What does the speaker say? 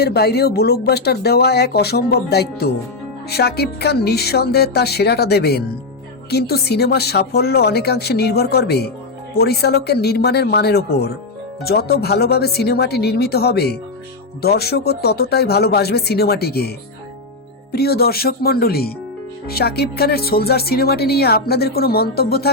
এর বাইরেও ব্লকবাস্টার দেওয়া এক অসম্ভব দায়িত্ব। শাকিব খান নিঃসন্দেহে তার সেরাটা দেবেন, কিন্তু সিনেমার সাফল্য অনেকাংশে নির্ভর করবে পরিচালকের নির্মাণের মানের ওপর। যত ভালোভাবে সিনেমাটি নির্মিত হবে, দর্শকও ততটাই ভালোবাসবে সিনেমাটিকে। প্রিয় দর্শক মণ্ডলী, শাকিব খানের সোলজার সিনেমাটি নিয়ে আপনাদের কোনো মন্তব্য?